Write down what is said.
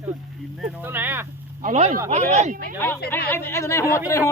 ตรงไหนอ่ะ เอาเลย วางเลย ไอ้ตัวไหนโหดตัวไหนโหด